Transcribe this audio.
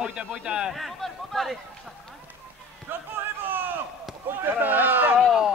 Pojďte, pojďte. Tady. Do pohybu! Pojďte tam!